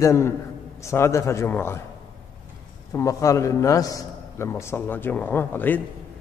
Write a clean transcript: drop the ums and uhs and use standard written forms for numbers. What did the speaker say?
صادف جمعة، ثم قال للناس لما صلى الجمعة العيد: